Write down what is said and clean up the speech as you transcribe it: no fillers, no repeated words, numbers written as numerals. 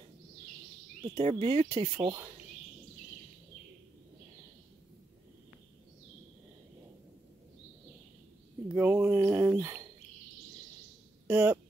But they're beautiful. Going up.